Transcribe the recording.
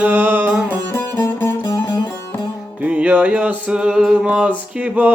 Dünyaya sığmaz ki.